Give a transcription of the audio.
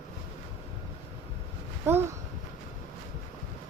Well.